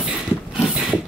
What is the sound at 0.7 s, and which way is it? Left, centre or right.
Mechanisms, right.